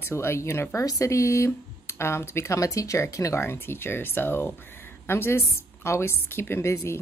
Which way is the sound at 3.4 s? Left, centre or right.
Left.